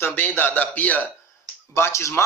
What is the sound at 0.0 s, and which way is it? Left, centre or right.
A man's voice, left.